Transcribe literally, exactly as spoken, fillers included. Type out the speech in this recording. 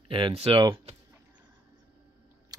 And so